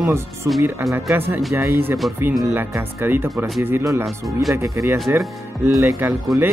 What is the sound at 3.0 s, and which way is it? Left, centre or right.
Speech, right.